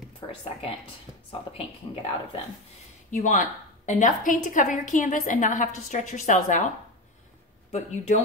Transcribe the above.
For a second, so all the paint can get out of them. You want enough paint to cover your canvas and not have to stretch your cells out, but you don't